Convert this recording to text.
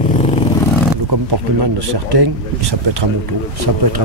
Le comportement de certains, ça peut être en moto, ça peut être